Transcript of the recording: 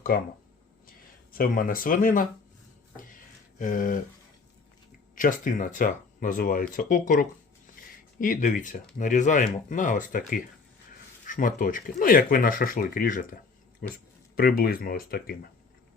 Кама. Це в мене свинина. Частина ця називається окорок. І дивіться, нарізаємо на ось такі шматочки. Ну, як ви на шашлик ріжете. Ось приблизно ось такими.